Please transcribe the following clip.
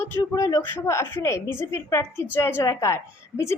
ত্রিপুরা লোকসভা আসনে বিজেপির প্রার্থী জয় জয়কার। বিজেপি।